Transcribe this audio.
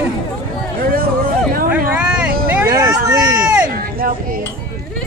No, All right, Mary Yes, Ellen! No, please.